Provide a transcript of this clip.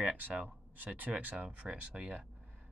3XL. So 2XL and 3XL, yeah.